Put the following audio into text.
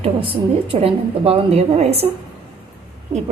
వస్తుంది. చూడండి ఎంత బాగుంది కదా రైస్. ఇప్పుడు.